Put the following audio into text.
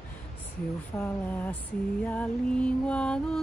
Se eu falasse a língua dos